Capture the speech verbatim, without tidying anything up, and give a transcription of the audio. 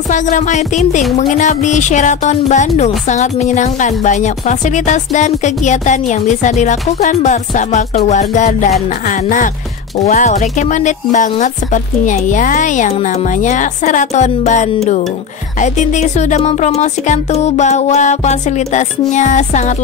Instagram Ayu Ting Ting menginap di Sheraton Bandung sangat menyenangkan, banyak fasilitas dan kegiatan yang bisa dilakukan bersama keluarga dan anak. Wow, recommended banget sepertinya ya yang namanya Sheraton Bandung. Ayu Ting Ting sudah mempromosikan tuh bahwa fasilitasnya sangat